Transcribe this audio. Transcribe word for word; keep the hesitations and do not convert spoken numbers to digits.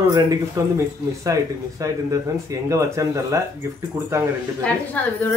ரெண்டு கிஃப்ட் வந்து miss miss ஆயிட்டு மிஸ் ஆயிட்டு இந்த சென்ஸ் எங்கே வச்சேன்னு தெரில. கிஃப்ட் கொடுத்தாங்க ரெண்டு பேரும்.